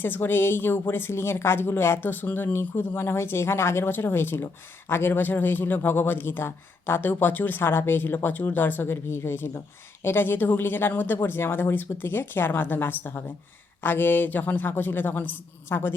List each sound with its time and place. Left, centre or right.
0.0 s a woman's voice: left